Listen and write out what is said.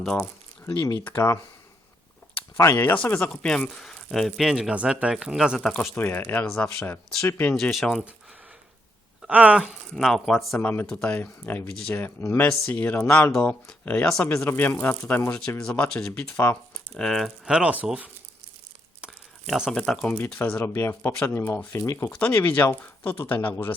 Do limitka. Fajnie, ja sobie zakupiłem 5 gazetek. Gazeta kosztuje jak zawsze 3,50. A na okładce mamy tutaj, jak widzicie, Messi i Ronaldo. Ja sobie zrobiłem, a tutaj możecie zobaczyć bitwa herosów. Ja sobie taką bitwę zrobiłem w poprzednim filmiku. Kto nie widział, to tutaj na górze.